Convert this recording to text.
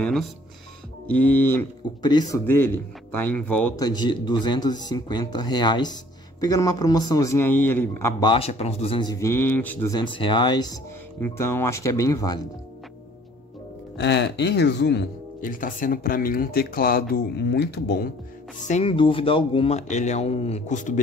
Menos. E o preço dele tá em volta de R$ 250. Pegando uma promoçãozinha aí, ele abaixa para uns 220, R$ 200. Então acho que é bem válido. Em resumo, ele está sendo para mim um teclado muito bom. Sem dúvida alguma, ele é um custo-benefício.